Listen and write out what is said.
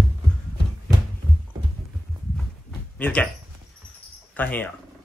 水け大変や。